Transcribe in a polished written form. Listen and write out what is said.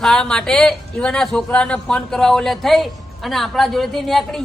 ખાવા માટે ઈવાના છોકરાને ફોન કરવા ઓલે થઈ અને આપણા જોડેથી નીકળી.